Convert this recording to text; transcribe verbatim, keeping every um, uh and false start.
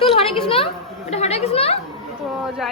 হরে কৃষ্ণ, এটা হরে কৃষ্ণ। তো যাই।